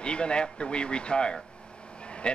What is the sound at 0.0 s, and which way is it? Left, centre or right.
Speech, left.